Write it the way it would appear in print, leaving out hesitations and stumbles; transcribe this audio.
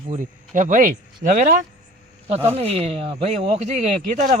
પૂરી. એ ભાઈ ઝવેરા, તો તમે ભાઈ ઓખજી કીધા હતા.